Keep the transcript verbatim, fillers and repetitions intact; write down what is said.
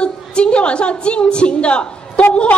今天晚上尽情的供花。